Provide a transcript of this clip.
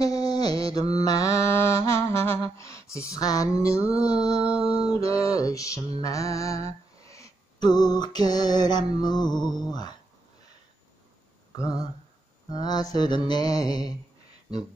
Demain, ce sera nous le chemin pour que l'amour qu'on a se donner nous.